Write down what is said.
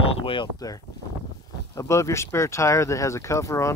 All the way up there. Above your spare tire that has a cover on.